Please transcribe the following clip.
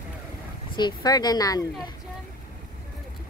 Si Ferdinand.